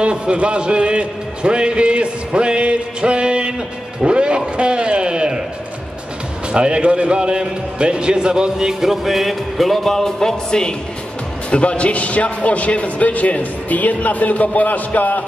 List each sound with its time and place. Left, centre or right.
0.0 s a man's voice: right
6.5 s a man's voice: right
8.8 s music: centre
11.5 s speech: left